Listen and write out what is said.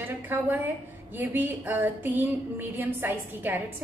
रखा हुआ है, ये भी 3 मीडियम साइज की कैरेट्स।